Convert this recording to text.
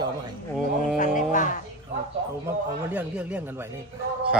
เอามาให้ โอ้ ฝันได้ปลา เอามาเลี้ยงเลี้ยงเลี้ยงกันไว้เลย คร